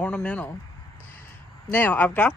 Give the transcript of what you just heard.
Ornamental. Now, I've got